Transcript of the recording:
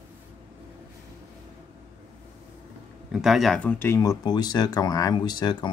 Chúng ta giải phương trình 1 mũ x cộng 2 mũ x cộng.